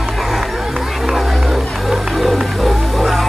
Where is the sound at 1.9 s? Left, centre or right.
Centre.